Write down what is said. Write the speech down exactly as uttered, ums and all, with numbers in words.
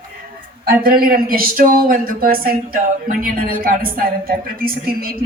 ಅದರಲ್ಲಿ ನನ್ಗೆ ಎಷ್ಟೋ ಒಂದು ಪರ್ಸೆಂಟ್ ಮಣಿಯಣ್ಣನಲ್ಲಿ ಕಾಣಿಸ್ತಾ ಇರುತ್ತೆ ಪ್ರತಿ ಸತಿ ಮೀಟ್.